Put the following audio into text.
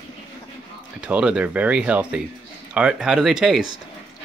I told her they're very healthy. All right, how do they taste?